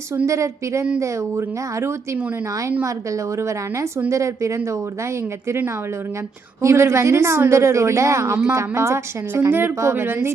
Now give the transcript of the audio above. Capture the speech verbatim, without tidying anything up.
சுந்தரர் பிறந்த ஊருங்க. அறுபத்தி மூணு நாயன்மார்களில் ஒருவரான சுந்தரர் பிறந்த ஊர் தான் எங்கள் திருநாவலூருங்க. இவர் வந்து சுந்தரரோட அம்மா அப்பா. சுந்தரர் கோவில் வந்து.